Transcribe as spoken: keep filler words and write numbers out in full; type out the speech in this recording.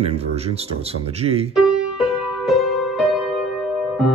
Inversion starts on the G.